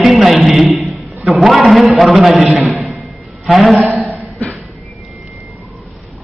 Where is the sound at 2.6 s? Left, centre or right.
Centre.